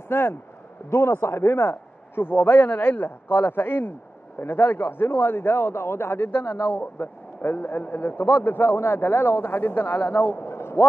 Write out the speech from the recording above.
اثنان دون صاحبهما. شوف، وبين العلة قال فإن ذلك يحزنه. هذه دلالة واضحة جدا أنه الارتباط بالفاء هنا دلالة واضحة جدا على أنه.